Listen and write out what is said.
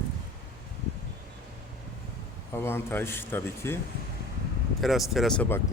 Avantaj tabii ki. Teras terasa bakmış.